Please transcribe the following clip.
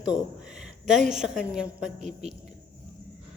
Dahil sa kanyang pag-ibig.